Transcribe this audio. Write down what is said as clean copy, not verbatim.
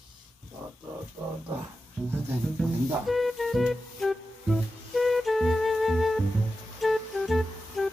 Ito. Natin, maganda.